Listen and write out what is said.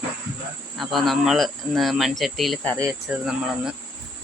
അപ്പോൾ നമ്മൾ ഇന്ന് മൺചട്ടിയിൽ കറി വെച്ചത് നമ്മളൊന്ന്.